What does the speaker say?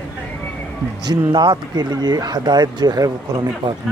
जिन्नात के लिए हदायत जो है वो कुरान पाक में।